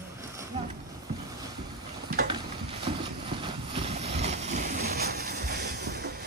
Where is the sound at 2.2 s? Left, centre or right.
Centre.